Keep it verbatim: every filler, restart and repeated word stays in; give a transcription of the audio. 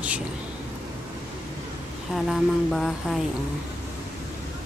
Siya. Halamang bahay, oh.